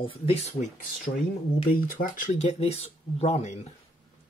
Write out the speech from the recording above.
Of this week's stream will be to actually get this running.